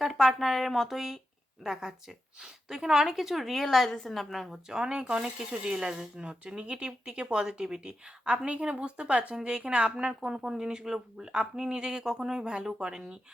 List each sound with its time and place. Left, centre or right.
0.0 s a woman's voice: centre
2.4 s a woman's voice: centre
4.7 s speech: centre